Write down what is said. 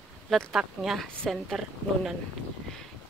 Letaknya Center Nuenen.